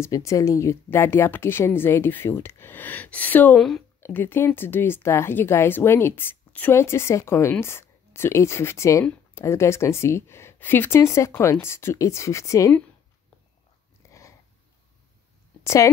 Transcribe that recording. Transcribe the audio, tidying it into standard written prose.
Been telling you that the application is already filled. So the thing to do is that, you guys, when it's 20 seconds to 8:15, as you guys can see, 15 seconds to 8:15, 10.